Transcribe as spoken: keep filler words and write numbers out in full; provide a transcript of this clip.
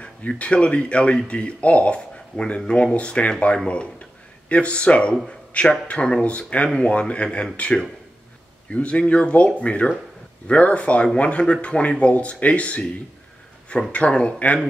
utility L E D off when in normal standby mode. If so, check terminals N one and N two. Using your voltmeter, verify one hundred twenty volts A C from terminal N